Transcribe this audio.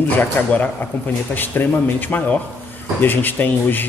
Já que agora a companhia está extremamente maior e a gente tem hoje